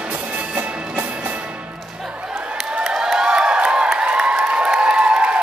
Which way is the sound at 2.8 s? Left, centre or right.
Centre.